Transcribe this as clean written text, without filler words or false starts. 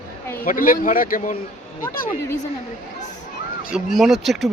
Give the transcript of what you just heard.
এই হোটেলের ভাড়া কেমন নিচ্ছে? মোটামুটি রিজনেবল প্রাইস। মনে হচ্ছে একটু।